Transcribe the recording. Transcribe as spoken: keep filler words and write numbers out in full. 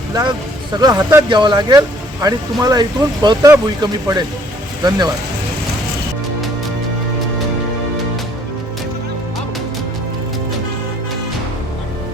ला सगळं हातात घ्यावं लागेल आणि तुम्हाला इथून पळता भुई कमी पडेल. धन्यवाद.